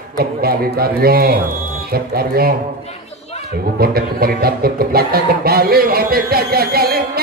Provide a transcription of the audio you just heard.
Kembali Karyo, Chef Karyo. Kemudian kembali Dantun ke belakang, kembali OPK gagal.